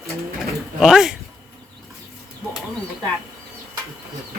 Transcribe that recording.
โอ๊ย บ่ มันบ่ตัด